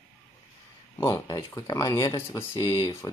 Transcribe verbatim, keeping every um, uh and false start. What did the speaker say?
Bom, é, de qualquer maneira, se você for